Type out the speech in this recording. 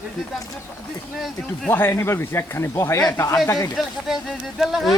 একটু বহায় নিবার গেছি, একখানে বহায় একটা আড্ডা কেটে।